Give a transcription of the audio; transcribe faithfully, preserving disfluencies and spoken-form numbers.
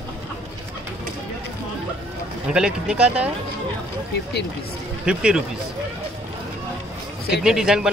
Uncle, ये कितने का आता है? Fifty rupees. Fifty rupees. कितनी डिजाइन बना?